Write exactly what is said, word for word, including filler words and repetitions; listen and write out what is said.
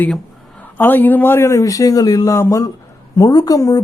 அதிகம். ஆனால் இது மாதிரியான விஷயங்கள் இல்லாமல் முழுக்க முழுக்க.